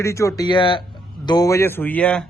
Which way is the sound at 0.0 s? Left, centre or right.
Centre.